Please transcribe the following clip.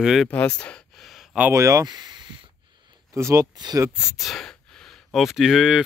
Höhe passt. Aber ja, das wird jetzt auf die Höhe.